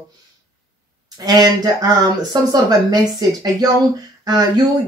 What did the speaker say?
And some sort of a message, a young, you.